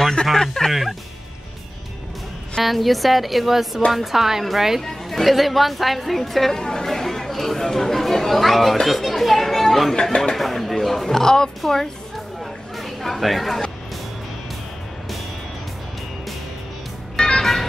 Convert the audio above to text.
One time thing. And you said it was one time, right? Is it one time thing too? Just one time deal. Oh, of course. Thanks.